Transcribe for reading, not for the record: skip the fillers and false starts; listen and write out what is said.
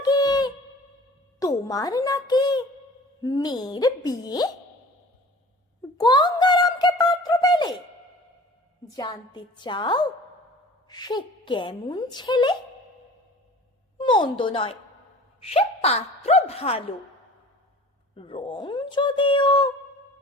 তোমার নাকি মেয়ের বিয়ে? গঙ্গারামকে পাত্র পেলে? জানতে চাও সে কেমন ছেলে? মন্দ নয়, সে পাত্র ভালো, রং যদিও।